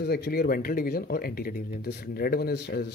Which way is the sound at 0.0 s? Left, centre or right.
Left.